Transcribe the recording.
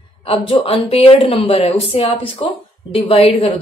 अब जो unpaired number है उससे आप इसको डिवाइड कर।